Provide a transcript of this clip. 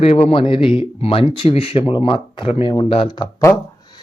అనేది మంచి విషయంలో మాత్రమే ఉండాలి తప్ప.